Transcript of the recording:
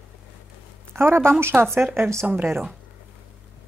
Ahora vamos a hacer el sombrero.